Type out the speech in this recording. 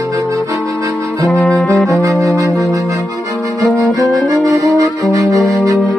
(no speech)